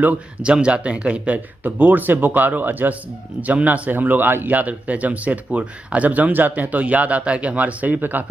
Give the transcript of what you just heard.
लोग जम जाते हैं कहीं पर। तो बोर से बोकारो और जमुना से हम लोग याद रखते हैं जमशेदपुर। और जब जम जाते हैं तो याद आता है कि हमारे शरीर पे काफ़ी।